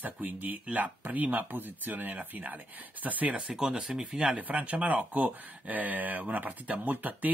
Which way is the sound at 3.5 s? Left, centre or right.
Centre.